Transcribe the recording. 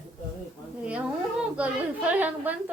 હું શું કરું? ફળિયાનું બંધ.